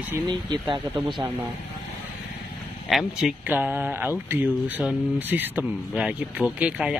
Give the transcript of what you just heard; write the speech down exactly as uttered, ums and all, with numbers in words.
Di sini kita ketemu sama M J K Audio Sound System. Wah, iki boke kayak.